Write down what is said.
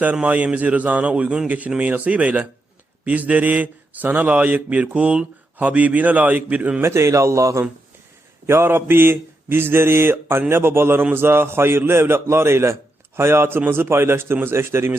Sermayemizi rızana uygun geçirmeyi nasip eyle. Bizleri sana layık bir kul, Habibine layık bir ümmet eyle Allah'ım. Ya Rabbi, bizleri anne babalarımıza hayırlı evlatlar eyle. Hayatımızı paylaştığımız eşlerimize